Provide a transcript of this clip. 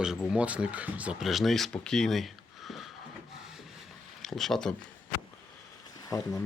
Теж був моцник, запряжний, спокійний. Лошата гарна.